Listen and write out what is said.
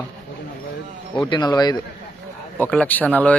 1.45, 1,40.